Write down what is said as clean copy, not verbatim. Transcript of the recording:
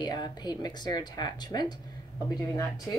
Paint mixer attachment. I'll be doing that too.